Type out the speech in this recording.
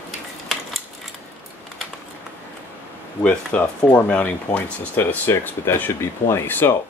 With 4 mounting points instead of 6, but that should be plenty. So